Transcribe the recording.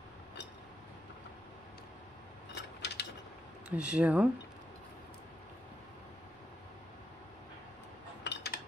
Zo.